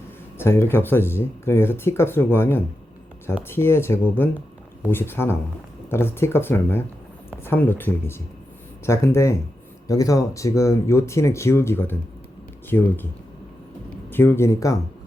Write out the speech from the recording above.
자, 이렇게 없어지지. 그럼 여기서 t 값을 구하면, 자, t의 제곱은 54 나와. 따라서 t 값은 얼마야? 3 루트 6이지. 자, 근데 여기서 지금 요 t는 기울기거든. 기울기. 기울기니까.